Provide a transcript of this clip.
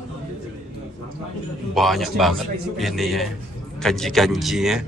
Banyak banget ini ya, kanji-kanji ya.